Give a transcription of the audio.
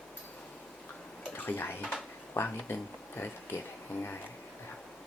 เดี๋ยวขยายกว้างนิดนึงจะได้สังเกตง่ายๆนะครับ